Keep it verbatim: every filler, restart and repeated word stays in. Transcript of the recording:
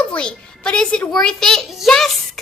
But is it worth it? Yes!